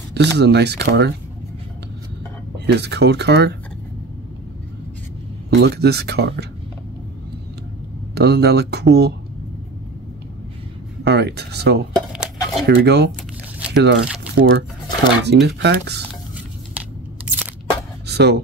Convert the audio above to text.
This is a nice card. Here's the code card. Look at this card. Doesn't that look cool? Alright, so here we go. Here's our 4 Crown Zenith packs. So